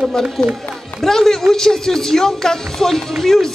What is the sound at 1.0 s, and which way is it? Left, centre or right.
Speech, centre.